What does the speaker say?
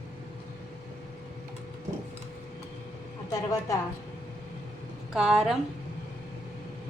ఆ తర్వాత కారం.